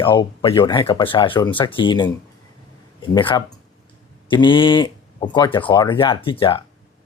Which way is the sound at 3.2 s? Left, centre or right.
Centre.